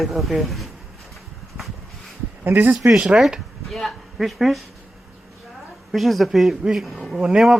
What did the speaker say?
Okay. And this is fish, right? Yeah. Fish, fish? Which is the fish? Which name of